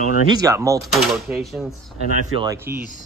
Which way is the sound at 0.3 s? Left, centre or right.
Centre.